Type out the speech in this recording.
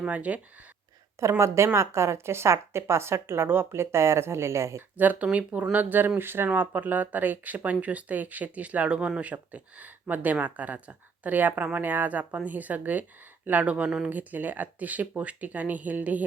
माझे. तर मध्यम आकाराचे 60 ते 65 लाडू आपले तयार झालेले आहेत. जर तुम्ही पूर्णच जर मिश्रण वापरलं तर 125 ते 130 लाडू बनवू शकते मध्यम आकाराचा. तर याप्रमाणे आज आपण हे सगळे लाडू बनवून घेतलेले, अतिशय पौष्टिक आणि हेल्दी.